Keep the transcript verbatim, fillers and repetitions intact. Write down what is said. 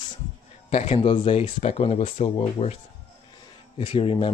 Back in those days, back when it was still Woolworth, if you remember.